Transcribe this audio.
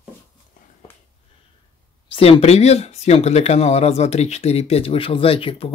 Всем привет! Съемка для канала раз, два, три, четыре, пять. Вышел зайчик.